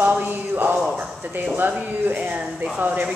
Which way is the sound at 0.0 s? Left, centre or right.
Right.